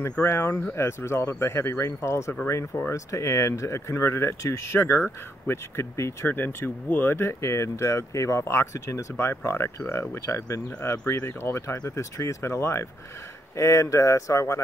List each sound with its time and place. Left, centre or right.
0.2 s speech: left